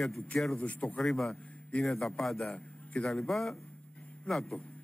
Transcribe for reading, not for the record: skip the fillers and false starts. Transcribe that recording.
Του κέρδους, το χρήμα είναι τα πάντα κτλ. Να το.